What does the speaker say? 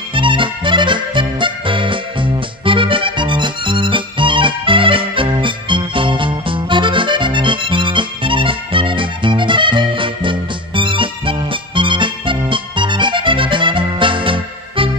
(no speech)